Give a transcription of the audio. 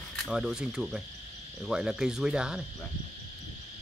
Rồi Đỗ Sinh chụp này, gọi là cây ruối đá này.